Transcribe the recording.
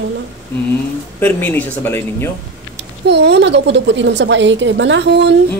Permi ni siya sa balay ninyo? Oo, nagaupod-upod inom sa mga kaibanahon.